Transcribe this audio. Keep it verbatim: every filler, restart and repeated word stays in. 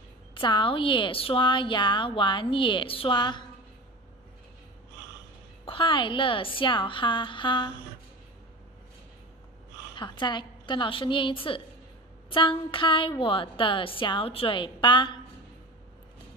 早也刷牙，晚也刷，快乐笑哈哈。好，再来跟老师念一次。张开我的小嘴巴。